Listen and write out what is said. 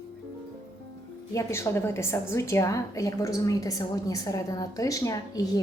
Я пішла дивитися взуття. Як ви розумієте, сьогодні середина тижня і є.